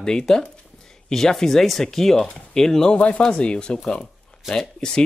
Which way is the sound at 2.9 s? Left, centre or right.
Left.